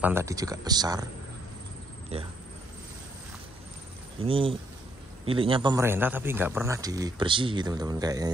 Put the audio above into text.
Depan tadi juga besar ya. Ini miliknya pemerintah tapi nggak pernah dibersihi teman-teman kayaknya.